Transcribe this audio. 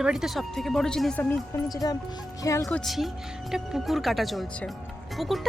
বাড়িতে সব থেকে বড় জিনিস আমি মানে যেটা খেয়াল করছি, একটা পুকুর কাটা চলছে। পুকুরটা।